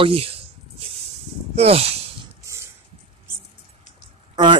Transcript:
Alright.